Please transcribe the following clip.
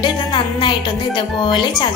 ഇത് നന്നായിട്ടൊന്ന് ഇതുപോലെ.